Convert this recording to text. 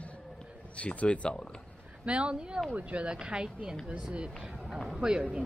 起最早的。没有，因为我觉得开店就是会有一点。